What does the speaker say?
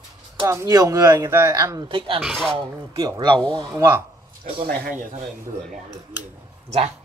Còn nhiều người người ta ăn thích ăn theo kiểu lẩu đúng không? Cái con này hay nhỉ, sao lại nửa lọ được như Dạ.